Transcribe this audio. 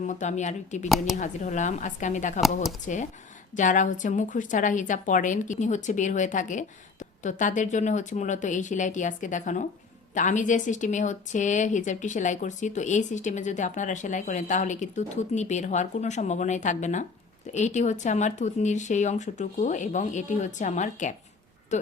মতো আমি আরও একটি ভিডিও নিয়ে হাজির হলাম। আজকে আমি দেখাবো হচ্ছে যারা হচ্ছে মুখোশ ছাড়া হিজাব পরেন, কিডনি হচ্ছে বের হয়ে থাকে, তো তাদের জন্য হচ্ছে মূলত এই সেলাইটি আজকে দেখানো। তো আমি যে সিস্টেমে হচ্ছে হিজাবটি সেলাই করছি, তো এই সিস্টেমে যদি আপনারা সেলাই করেন তাহলে কিন্তু থুতনি বের হওয়ার কোনো সম্ভাবনাই থাকবে না। তো এইটি হচ্ছে আমার থুতনির সেই অংশটুকু এবং এটি হচ্ছে আমার ক্যাপ। তো